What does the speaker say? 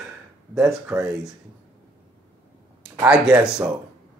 That's crazy. I guess so.